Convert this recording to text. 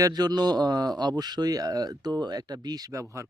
এর জন্য অবশ্যই তো একটা বিষ ব্যবহার।